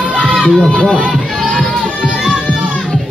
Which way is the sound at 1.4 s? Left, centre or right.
Centre.